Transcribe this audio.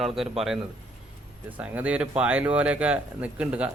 ആൾക്കാർ പറയുന്നത്. ഇത് സംഗതി ഒരു പായൽ പോലെയൊക്കെ നിൽക്കുന്നുണ്ട്.